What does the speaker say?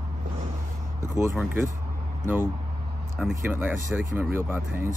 The goals weren't good, no, and they came at, like as you said, they came at real bad times.